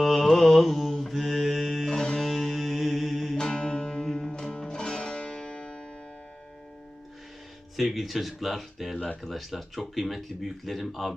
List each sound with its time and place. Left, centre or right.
0.0 s mantra: centre
0.3 s music: centre
3.3 s music: left
7.8 s speech: centre